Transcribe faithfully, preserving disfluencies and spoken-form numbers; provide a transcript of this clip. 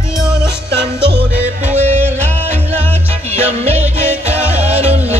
Los tambores vuelan, ya me llegaron.